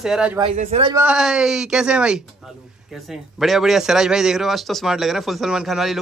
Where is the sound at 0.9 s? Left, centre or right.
Centre.